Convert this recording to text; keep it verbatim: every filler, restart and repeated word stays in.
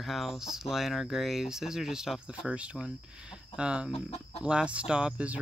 House, Lie in Our Graves. Those are just off the first one. Um, Last Stop is